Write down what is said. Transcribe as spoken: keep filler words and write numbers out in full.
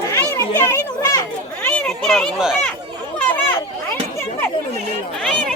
சூப்பராக இருக்கும்ல.